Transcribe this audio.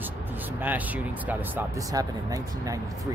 These mass shootings got to stop. This happened in 1993.